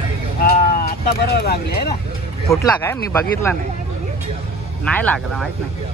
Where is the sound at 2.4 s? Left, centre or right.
Centre.